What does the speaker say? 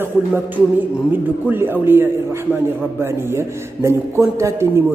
Maktuumi mu middu kulli awliyaa irrahmani rabbaniya, nañu contacter numéro.